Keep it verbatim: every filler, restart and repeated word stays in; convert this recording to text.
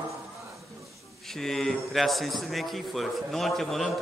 Și Preasfințitul Nechifor, nu în ultimul rând.